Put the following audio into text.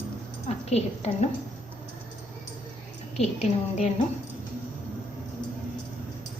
ಅಕ್ಕಿ ಹಿಟ್ಟಿನ ಉಂಡೆಯನ್ನು.